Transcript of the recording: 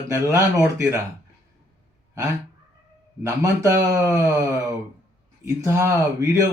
ಅದನ್ನೆಲ್ಲ ನೋಡ್ತೀರಾ? ನಮ್ಮಂಥ ಇಂತಹ ವಿಡಿಯೋ.